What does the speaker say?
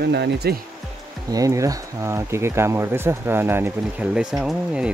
नानी चाहिँ यहीँनिर के के काम गर्दैछ र नानी पनि खेल्दैछ। यहाँनिर।